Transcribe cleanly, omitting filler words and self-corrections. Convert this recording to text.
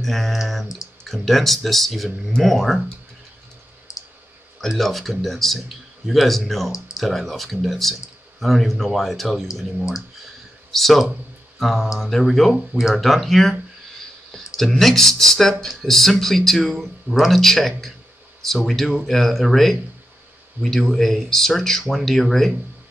And condense this even more. I love condensing. You guys know that I love condensing. I don't even know why I tell you anymore. So there we go. We are done here. The next step is simply to run a check. So we do an array. We do a search 1D array.